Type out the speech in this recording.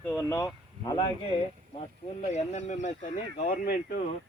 ఉన్నాం. అలాగే మా స్కూల్లో NMMS అని గవర్నమెంట్.